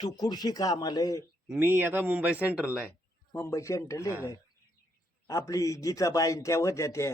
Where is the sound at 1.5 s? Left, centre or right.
Right.